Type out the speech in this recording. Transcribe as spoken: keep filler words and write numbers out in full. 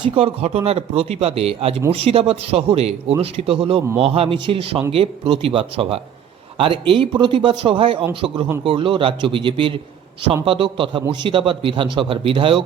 আরজিকর ঘটনার প্রতিবাদে আজ মুর্শিদাবাদ শহরে অনুষ্ঠিত হল মহামিছিল সঙ্গে প্রতিবাদ সভা। আর এই প্রতিবাদ সভায় অংশগ্রহণ করল রাজ্য বিজেপির সম্পাদক তথা মুর্শিদাবাদ বিধানসভার বিধায়ক।